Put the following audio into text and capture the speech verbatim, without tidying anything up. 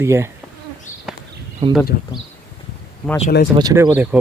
दिया है। अंदर जाता हूँ। माशाल्लाह इस बछड़े को देखो।